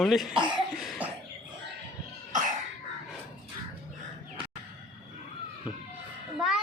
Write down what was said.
Bye.